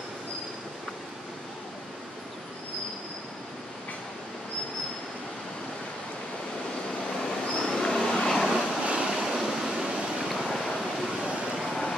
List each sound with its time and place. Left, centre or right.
7.2 s vehicle: centre
8.8 s waves: right
9.1 s waves: centre
9.8 s a sound: centre
10.2 s vehicle: centre
10.5 s a sound: centre